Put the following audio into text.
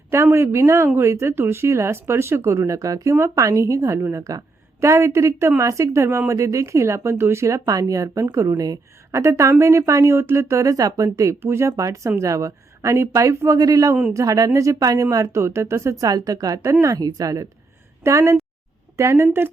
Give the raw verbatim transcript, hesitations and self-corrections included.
त्यामुळे बिना आंघोळीचं तुळशीला स्पर्श करू नका किंवा पाणीही घालू नका. त्या व्यतिरिक्त मासिक धर्मामध्ये देखील आपण तुळशीला पाणी अर्पण करू नये. आता तांब्याने पाणी ओतलं तरच आपण ते पूजापाठ समजावं आणि पाईप वगैरे लावून झाडांना जे पाणी मारतो तर तसं चालतं का? तर नाही चालत. त्यानंतर त्यानंतर.